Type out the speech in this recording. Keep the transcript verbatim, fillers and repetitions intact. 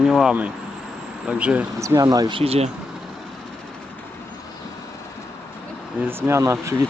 Aniołami. Także zmiana już idzie. Jest zmiana, przywitanie.